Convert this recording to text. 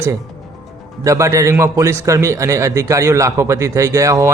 છે. ડબ્બા ટ્રેડિંગમાં પોલીસકર્મી અને અધિકારીઓ લાખોપતિ થઈ ગયા હોવાની.